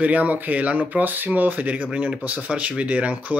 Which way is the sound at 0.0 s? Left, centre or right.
Right.